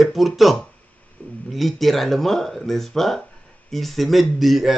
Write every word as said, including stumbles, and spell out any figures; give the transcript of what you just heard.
Et pourtant, littéralement, n'est-ce pas, il se met de,